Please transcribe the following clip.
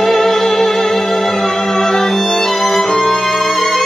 (no speech)